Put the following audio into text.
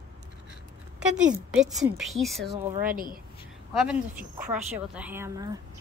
Look at these bits and pieces already. What happens if you crush it with a hammer?